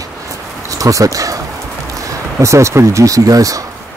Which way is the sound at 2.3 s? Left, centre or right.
Right.